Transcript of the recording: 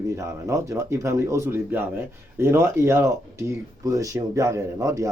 ပေးထားမယ်နော်ကျွန်တော် A family အုပ်စုလေးပြမယ်အရင်တော့ A ကတော့ဒီ position ကိုပြခဲ့တယ်နော်ဒီ။